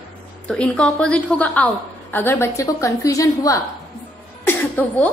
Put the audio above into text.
तो इनका ऑपोजिट होगा आउट। अगर बच्चे को कंफ्यूजन हुआ तो वो।